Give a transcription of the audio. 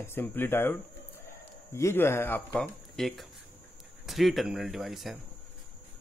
Simply diode ये जो है आपका एक 3 टर्मिनल डिवाइस है।